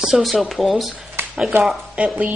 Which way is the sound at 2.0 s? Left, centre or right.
Right.